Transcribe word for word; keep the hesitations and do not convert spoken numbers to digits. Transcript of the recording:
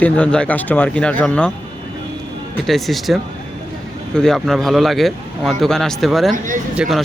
তিনজন যায় কাস্টমার কেনার জন্য। এটাই সিস্টেম। যদি আপনার ভালো লাগে আমার দোকানে আসতে পারেন, যে কোনো।